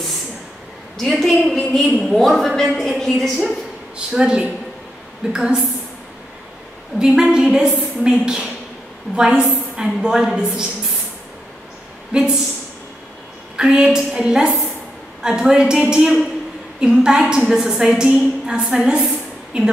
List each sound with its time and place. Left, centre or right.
0.9 s a woman's voice: centre
4.1 s a woman's voice: centre
7.0 s a woman's voice: centre
12.1 s speech: centre
13.6 s a woman's voice: centre